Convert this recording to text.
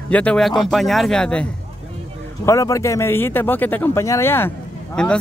Yo te voy a acompañar, fíjate. Solo porque me dijiste vos que te acompañara allá. Entonces.